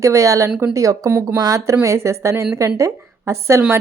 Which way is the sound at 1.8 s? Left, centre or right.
Right.